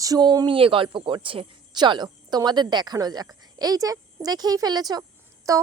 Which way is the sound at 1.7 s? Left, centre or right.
Right.